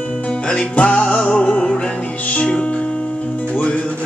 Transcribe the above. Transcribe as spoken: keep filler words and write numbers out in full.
And he bowed and he shook with.